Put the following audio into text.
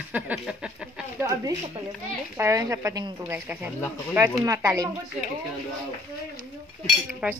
Parang sa patingin ko, guys, kasi parang matalim. Para.